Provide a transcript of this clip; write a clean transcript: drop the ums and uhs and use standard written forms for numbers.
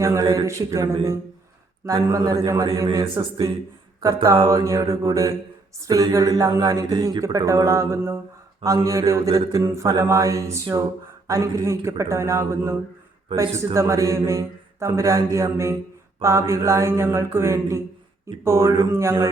ഞങ്ങളെ രക്ഷിക്കണമേ. നന്മ നിറഞ്ഞ മറിയമേ സ്വസ്തി, കർത്താവ് അങ്ങയുടെ കൂടെ, സ്ത്രീകളിൽ അങ്ങ് അനുഗ്രഹിക്കപ്പെട്ടവളാകുന്നു. അങ്ങയുടെ ഉദരത്തിൻ ഫലമായി ഈശോ അനുഗ്രഹിക്കപ്പെട്ടവനാകുന്നു. പരിശുദ്ധ മറിയമേ, തമ്പുരാന്റെ അമ്മേ, പാപികളായ ഞങ്ങൾക്ക് വേണ്ടി ഇപ്പോഴും ഞങ്ങളുടെ